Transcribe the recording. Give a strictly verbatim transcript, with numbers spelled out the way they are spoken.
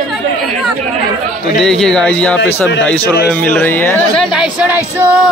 तो देखिए गाइस यहाँ पे सब ढाई सौ रुपये में मिल रही है। ढाई सौ ढाई सौ।